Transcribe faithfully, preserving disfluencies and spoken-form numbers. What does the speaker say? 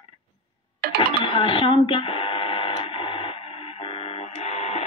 Ein paar schauen.